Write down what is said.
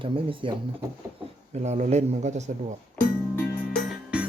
จะไม่มีเสียงนะครับ เวลาเราเล่นมันก็จะสะดวก